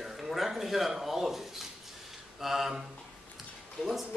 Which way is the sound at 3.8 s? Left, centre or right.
Centre.